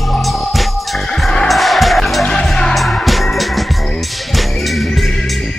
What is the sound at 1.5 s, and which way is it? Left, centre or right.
Music, centre.